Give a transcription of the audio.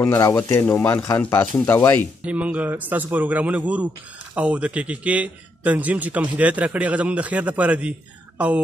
نه راوتی نعمان خان پاڅون ته وایي. موږ ستاسو پروګرامونه ګورو او د KKK تنظیم چې کوم هدایت راکړي، هغه زموږ د خیر لپاره دي او.